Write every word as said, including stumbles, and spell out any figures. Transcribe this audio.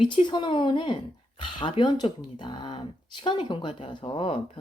위치 선호는 가변적입니다. 시간의 경과에 따라서.